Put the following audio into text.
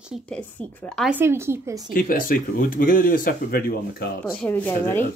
Keep it a secret. I say we keep it a secret. Keep it a secret. We're going to do a separate video on the cards. But here we go, ready?